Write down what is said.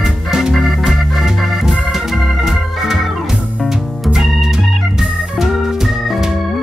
(no speech)